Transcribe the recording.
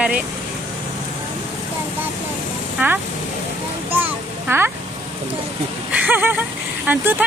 अरे हा हा आणि तू.